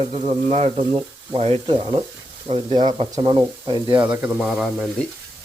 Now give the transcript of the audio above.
നന്നായിട്ടൊന്ന് വഴറ്റുകയാണ്. അതിന്റെ ആ പച്ചമണവും അതിന്റെ അതൊക്കെ ഒന്ന് മാറാൻ വേണ്ടി.